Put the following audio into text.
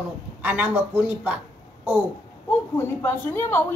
No anaa mako nipa o. Wonku nipa nso nneɛma.